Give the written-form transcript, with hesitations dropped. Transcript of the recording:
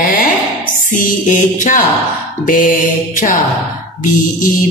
C A cha, beca. B E.